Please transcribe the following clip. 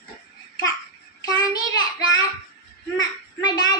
కానీ మా డాడీ.